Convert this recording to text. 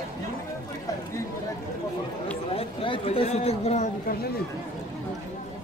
कर ले।